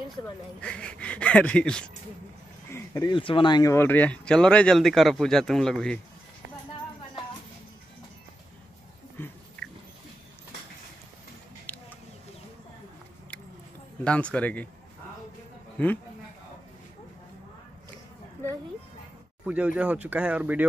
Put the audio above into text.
Reels बनाएंगे। Reels बनाएंगे बोल रही है। चलो रे जल्दी करो पूजा, तुम लोग भी। डांस करेगी। नहीं। पूजा वूजा हो चुका है और वीडियो।